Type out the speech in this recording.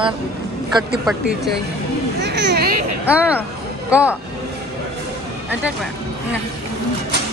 कट्टी पट्टी चाहिए। हाँ को।